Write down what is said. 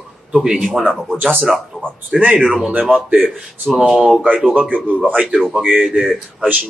特に日本なんかこう JASRAC とかっつってね、いろいろ問題もあって、その該当楽曲が入ってるおかげで配信